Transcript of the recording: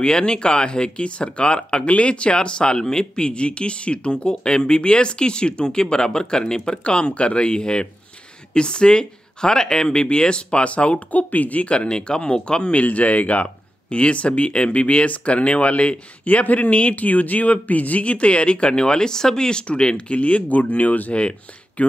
ने कहा है कि सरकार अगले 4 साल में पीजी की सीटों को एमबीबीएस की सीटों के बराबर करने पर काम कर रही है। इससे हर MBBS pass out को पीजी करने का मौका मिल जाएगा। ये सभी एमबीबीएस करने वाले या फिर नीट, यूजी व पीजी की तैयारी करने वाले सभी स्टूडेंट के लिए गुड न्यूज़ है। क्यों?